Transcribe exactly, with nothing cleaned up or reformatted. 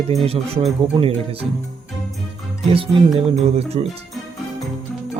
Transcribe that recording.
তিনি সবসময় গোপনই রেখেছেন। Guess we'll never know the truth.